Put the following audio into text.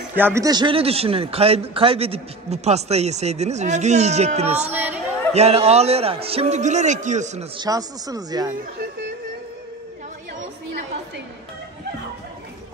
Ya bir de şöyle düşünün. Kaybedip bu pastayı yeseydiniz üzgün yiyecektiniz. Yani ağlayarak. Şimdi gülerek yiyorsunuz. Şanslısınız yani. Ya olsun, yine pasta yiyeceğiz.